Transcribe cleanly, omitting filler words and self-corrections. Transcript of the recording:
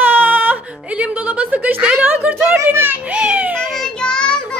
Elim dolaba sıkıştı. Ela kurtar beni. Sana.